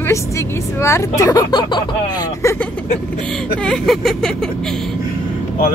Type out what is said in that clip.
Wyścigi Smartu. Ale